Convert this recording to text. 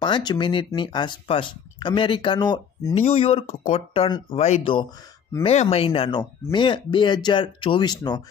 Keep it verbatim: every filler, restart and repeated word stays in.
પાંચ મિનિટની આસપાસ અમેરિકાનો New York cotton વાયદો મે મહિનાનો, મે બે હજાર ચોવીસનો.